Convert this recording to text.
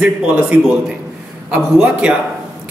Policy बोलते हैं। अब हुआ क्या?